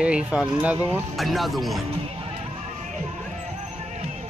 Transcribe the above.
Here he found another one. Another one.